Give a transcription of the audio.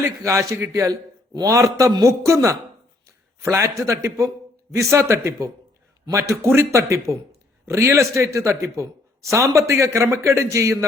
കാശ് കിട്ടിയാൽ വാർത്ത മുക്കുന്ന ഫ്ളാറ്റ് തട്ടിപ്പും വിസ തട്ടിപ്പും മറ്റു കുറിത്തട്ടിപ്പും റിയൽ എസ്റ്റേറ്റ് തട്ടിപ്പും സാമ്പത്തിക ക്രമക്കേടും ചെയ്യുന്ന.